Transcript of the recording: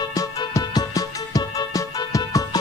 (no speech)